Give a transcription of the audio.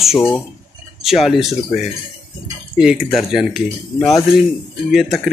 140 रुपये एक दर्जन की। नाज़रीन, ये तकरीबन।